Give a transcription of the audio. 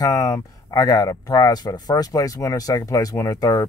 I got a prize for the first place winner, second place winner, third